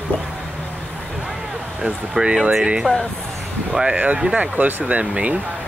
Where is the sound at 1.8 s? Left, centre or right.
Right.